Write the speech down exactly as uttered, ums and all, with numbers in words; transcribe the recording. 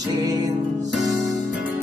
Jeans.